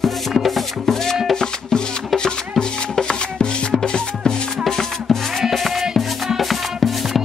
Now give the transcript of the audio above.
(no speech)